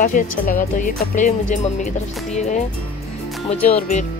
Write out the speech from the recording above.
काफ़ी अच्छा लगा। तो ये कपड़े मुझे मम्मी की तरफ से दिए गए हैं, मुझे और।